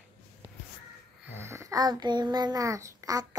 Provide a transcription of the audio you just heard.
अभी मैं नाश्ता।